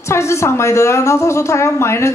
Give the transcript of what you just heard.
菜市场买的啊，然后他说他要买那。